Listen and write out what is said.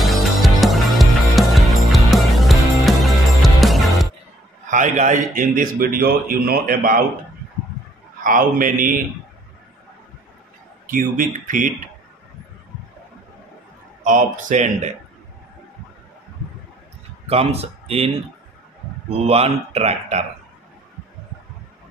Hi guys, in this video you know about how many cubic feet of sand comes in one tractor.